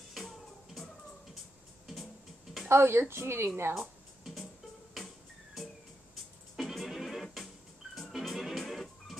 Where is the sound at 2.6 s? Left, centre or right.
Right.